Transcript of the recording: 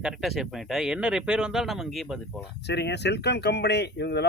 கரெக்டாக செட் பண்ணிட்டா என்ன ரிப்பேர் வந்தாலும் நம்ம இங்கேயே பார்த்துட்டு போகலாம். சரிங்க. செல்கான் கம்பெனி இவங்கெல்லாம்.